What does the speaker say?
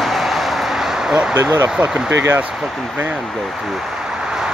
Oh, they let a fucking big ass fucking van go through.